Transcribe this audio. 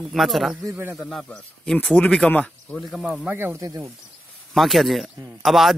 माथरा। भी बेने तो ना पास। इम फूल भी कमा। फूल कमा, माखियां उड़ते थे, उड़ते। माखियां जी। अब आज।